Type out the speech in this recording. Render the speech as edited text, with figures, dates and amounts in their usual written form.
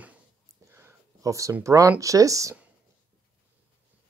Of some branches.